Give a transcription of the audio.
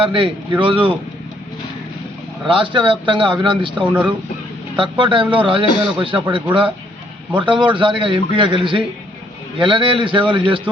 గారిని ఈరోజు రాష్ట్ర వ్యాప్తంగా అభినందిస్తూ ఉన్నారు. తక్కువ టైంలో రాజకీయాలకు వచ్చినప్పటికి కూడా మొట్టమొదటిసారిగా ఎంపీగా గెలిచి ఎలనేని సేవలు చేస్తూ.